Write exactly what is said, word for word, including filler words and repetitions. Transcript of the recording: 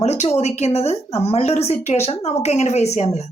നമ്മൾ ചോദിക്കുന്നത് നമ്മളുടെ ഒരു സിറ്റുവേഷൻ നമുക്ക് എങ്ങനെ ഫേസ് ചെയ്യാൻ പറ്റില്ല.